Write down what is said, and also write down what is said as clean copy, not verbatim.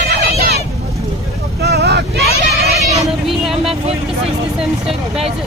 भी है, मैं fifth sixth semester.